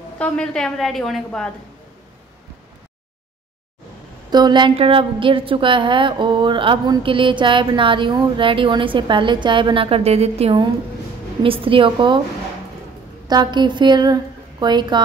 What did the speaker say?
तो मिलते हैं हम रेडी होने के बाद। तो लेंटर अब गिर चुका है और अब उनके लिए चाय बना रही हूँ। रेडी होने से पहले चाय बनाकर दे देती हूँ मिस्त्रियों को, ताकि फिर कोई काम।